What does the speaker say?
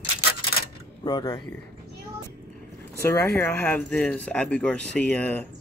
Rod right here. So right here I have this Abu Garcia.